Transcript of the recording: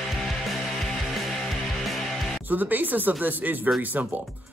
So the basis of this is very simple.